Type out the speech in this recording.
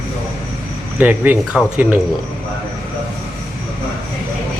เลขวิ่งเข้าที่ 1